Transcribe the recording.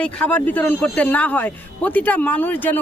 এই খাবার বিতরণ করতে না হয়, প্রতিটা মানুষ যেন।